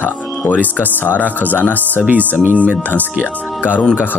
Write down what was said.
था और इसका सारा खजाना सभी जमीन में धंस गया। कारून का।